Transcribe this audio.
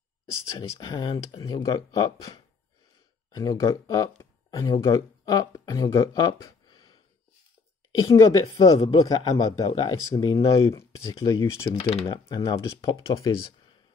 Let's turn his hand, and he'll go up, and he'll go up, and he'll go up, and he'll go up. He can go a bit further, but look at that ammo belt. That is going to be no particular use to him doing that. And now I've just popped off his